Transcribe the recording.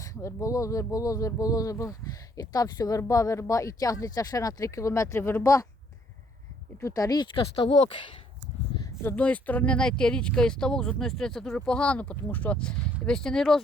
Верболоз, верболоз, верболоз, верболоз. І там все верба, верба, і тягнеться ще на 3 кілометри верба. І тут річка, ставок. З одної сторони, знайти річка і ставок, з одної сторони це дуже погано, тому що весняний рост.